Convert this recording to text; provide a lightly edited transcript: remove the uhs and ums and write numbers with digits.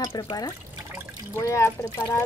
¿A preparar? Voy a preparar.